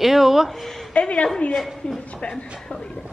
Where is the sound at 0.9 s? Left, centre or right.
Left.